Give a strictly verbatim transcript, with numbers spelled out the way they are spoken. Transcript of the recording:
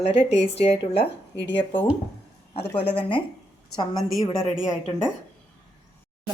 വളരെ ടേസ്റ്റി ആയിട്ടുള്ള ഇടിയപ്പവും അതുപോലെ തന്നെ ചമ്മന്തിയും ഇവിടെ റെഡി ആയിട്ടുണ്ട്.